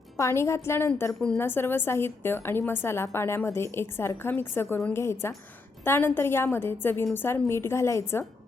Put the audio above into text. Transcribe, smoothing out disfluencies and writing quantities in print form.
पाणी घातल्यानंतर पुन्हा सर्व साहित्य आणि मसाला पाण्यामध्ये एकसारखा मिक्स करून घ्यायचा. त्यानंतर यामध्ये चवीनुसार मीठ घालायचं.